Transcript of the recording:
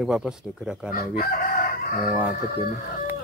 Apa sudah gerakan wih mantep ini.